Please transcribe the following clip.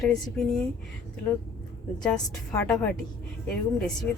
Recipe নিয়ে। চলো, just ফাটাফাটি এরকম রেসিপি।